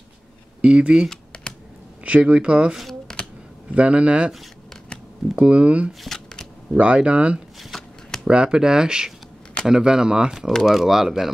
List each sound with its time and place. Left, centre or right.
0.6 s speech: right
1.1 s computer keyboard: left
2.0 s speech: right
3.1 s a sound: centre
3.7 s speech: right
5.3 s speech: right
6.0 s shuffling cards: centre
6.7 s speech: right
7.7 s shuffling cards: centre
8.3 s speech: right
10.6 s speech: centre